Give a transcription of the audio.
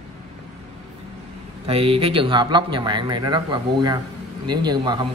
Thì cái trường hợp lock nhà mạng này nó rất là vui ha. Nếu như mà không.